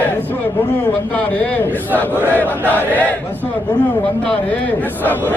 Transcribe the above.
விஸ்வகுரு வந்தாரே, விஸ்வகுரு வந்தாரே.